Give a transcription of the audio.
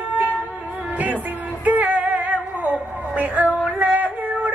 จริง สิงแก้วไม่เอาแล้ว